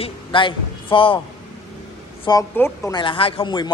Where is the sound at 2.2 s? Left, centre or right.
Centre.